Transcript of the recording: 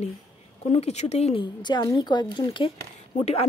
নেই, কোনো কিছুতেই নেই যে আমি কয়েকজনকে।